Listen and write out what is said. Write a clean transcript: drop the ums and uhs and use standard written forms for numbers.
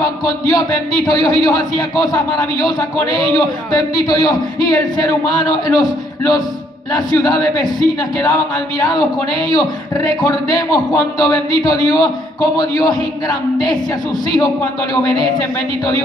Con Dios, bendito Dios, y Dios hacía cosas maravillosas con ellos, bendito Dios. Y el ser humano, las ciudades vecinas quedaban admirados con ellos. Recordemos cuando, bendito Dios, cómo Dios engrandece a sus hijos cuando le obedecen, bendito Dios.